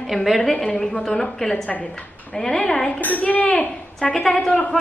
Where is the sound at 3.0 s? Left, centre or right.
Left.